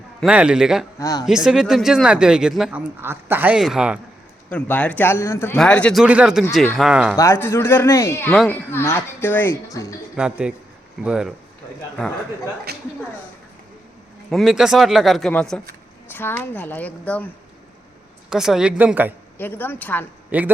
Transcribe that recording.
नाही आलेले का? हा. हे सगळे तुमचेच नातेवाईक आहेत ना? आत्ता आहेत. पण बाहेरचे आल्यानंतर. बाहेरचे जोडीदार तुमचे, हा. बाहेरचे जोडीदार नाही. मग? नातेवाईकचे. नातेवाईक, बरं. हां, मम्मी, कसा वाटला कार्यक्रमाचा? छान झाला एकदम. कसा एकदम काय? एकदम छान. एकदम.